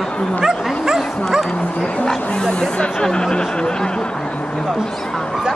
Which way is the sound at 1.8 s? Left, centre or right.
Centre.